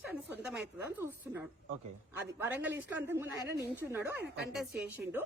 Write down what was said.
ఆయన సొంతమవుతుందని చూస్తున్నాడు. ఓకే. అది వరంగల్ ఈస్ట్ లో అంతకుముందు ఆయన నించున్నాడు, ఆయన కంటెస్ట్ చేసిండు.